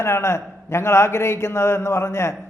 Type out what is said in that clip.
ഞങ്ങൾ ആഗ്രഹിക്കുന്നതെന്ന് പറഞ്ഞ്.